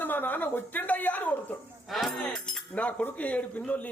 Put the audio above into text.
మా నాన్న వచ్చిండయ్యా అని కొడుతాడు. నా కొడుకు 7 పిన్నోళ్ళు.